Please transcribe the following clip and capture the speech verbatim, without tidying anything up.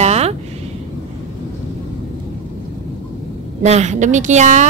Nah, demikian.